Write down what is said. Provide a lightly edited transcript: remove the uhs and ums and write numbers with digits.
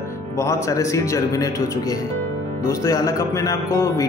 बहुत सारे seed germinate हो चुके हैं। दोस्तों ये वाला कप मैंने आपको